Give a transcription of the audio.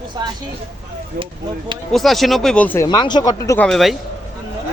85-90 বলছে। মাংস কতটুকু হবে ভাই?